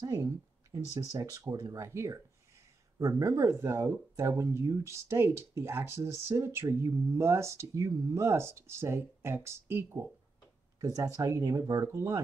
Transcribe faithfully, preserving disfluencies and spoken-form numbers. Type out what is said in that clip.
Same, and it's this x coordinate right here. Remember, though, that when you state the axis of symmetry, you must, you must say x equal, because that's how you name a vertical line.